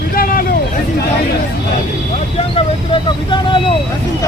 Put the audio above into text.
విధానాలు, రాజ్యాంగ వ్యతిరేక విధానాలు.